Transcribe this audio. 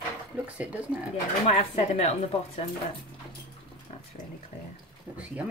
Looks it, doesn't it? Yeah, we might have sediment on the bottom, but that's really clear. Looks yummy.